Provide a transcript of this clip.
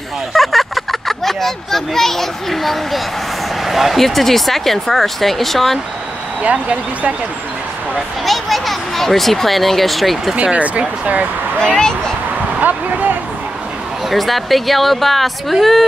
Wait, the bugway is humongous. You have to do second first, don't you, Sean? Yeah, you got to do second. Wait, where's that? Where's he planning to go straight to third? Maybe straight to third. Where is it? Up here it is. Here's that big yellow bus. Woohoo!